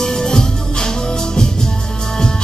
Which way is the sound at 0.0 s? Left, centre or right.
Centre.